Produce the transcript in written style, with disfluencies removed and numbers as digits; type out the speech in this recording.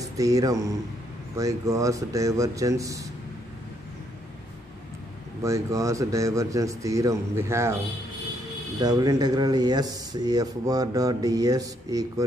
Theorem, by Gauss divergence theorem, we have double integral S f bar dot ds equal.